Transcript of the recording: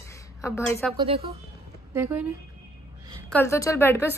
अब भाई साहब को देखो, देखो इन्हें, कल तो चल बेड पे।